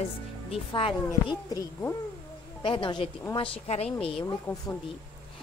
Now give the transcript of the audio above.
De farinha de trigo. Perdão, gente, uma xícara e meia, eu me confundi.